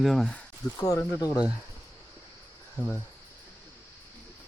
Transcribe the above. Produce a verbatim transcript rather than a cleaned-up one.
ഇത് കുറേ ഉണ്ട് കേട്ടോ ഇവിടെ. കണ്ടോ?